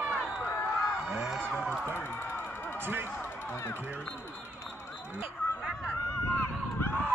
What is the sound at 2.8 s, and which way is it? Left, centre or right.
Basketball bounce, right.